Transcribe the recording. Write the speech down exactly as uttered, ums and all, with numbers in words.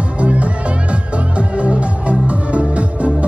(no speech)